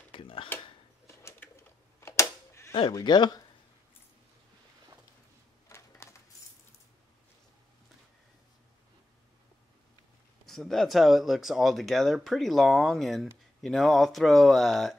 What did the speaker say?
There we go. So that's how it looks all together. Pretty long, and you know, I'll throw